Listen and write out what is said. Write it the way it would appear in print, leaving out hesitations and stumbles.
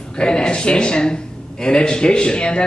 Okay, and education. And education. And